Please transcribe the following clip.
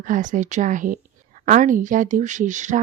घासायचे आहे. आणि या दिवशी.